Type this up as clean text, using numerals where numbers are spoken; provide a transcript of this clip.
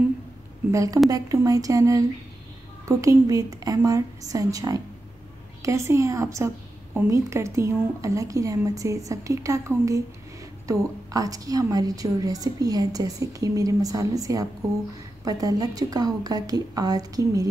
Welcome back to my channel cooking with MR sunshine. कैसे हैं आप सब? उम्मीद करती हूँ अल्लाह की रहमत से सब ठीक ठाक होंगे। तो आज की हमारी जो रेसिपी है, जैसे कि मेरे मसालों से आपको पता लग चुका होगा कि आज की मेरी